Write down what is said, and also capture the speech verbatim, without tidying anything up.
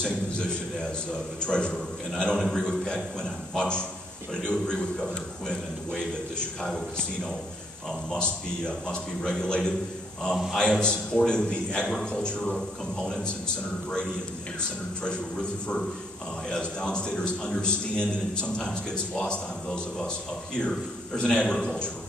Same position as uh, the treasurer, and I don't agree with Pat Quinn on much, but I do agree with Governor Quinn in the way that the Chicago casino um, must be uh, must be regulated. Um, I have supported the agricultural components, and Senator Brady and, and Senator Treasurer Rutherford, uh, as downstaters understand, and it sometimes gets lost on those of us up here, there's an agricultural